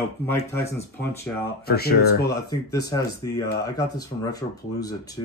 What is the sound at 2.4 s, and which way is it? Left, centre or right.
Speech, centre.